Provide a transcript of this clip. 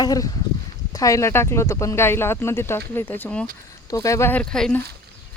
बाहेर खायला टाकलं होतं, पण गाईला आतमध्ये टाकलंय, त्याच्यामुळं तो काय बाहेर खाईना.